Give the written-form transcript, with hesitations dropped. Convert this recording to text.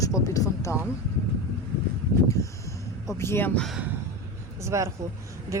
Попід фонтан. Об'єм зверху.